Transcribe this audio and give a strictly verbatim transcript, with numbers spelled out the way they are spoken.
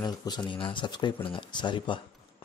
சேனலுக்கு புதுசாக இருந்தீங்கன்னா சப்ஸ்கிரைப் பண்ணுங்கள். சரிப்பா.